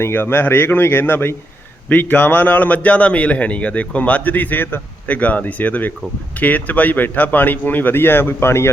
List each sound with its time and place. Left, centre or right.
0.0 s a man's voice: left